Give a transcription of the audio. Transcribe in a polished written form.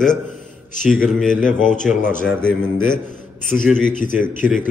Shegirmeli vaucherlar járdeminde usı jerge kerekli.